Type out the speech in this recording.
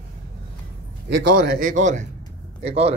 एक और है, एक और है, एक और है।